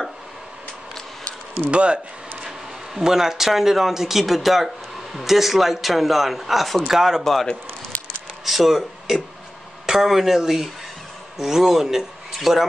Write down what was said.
But when I turned it on to keep it dark, this light turned on. I forgot about it. So it permanently ruined it. But I'm